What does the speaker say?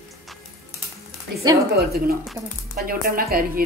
இப்படி செவக்க வறுத்துக்கணும். கொஞ்சம் விட்டோம்னா கருகி.